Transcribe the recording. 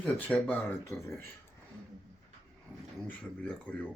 Trzeba, ale to wiesz. Muszę być jako już.